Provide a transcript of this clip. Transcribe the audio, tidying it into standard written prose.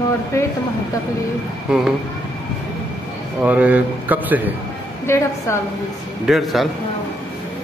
और पेट में तकलीफ। और कब से है? 1.5 साल हो गई। 1.5 साल? हाँ।